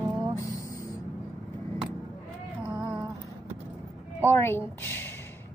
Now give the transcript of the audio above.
Orange.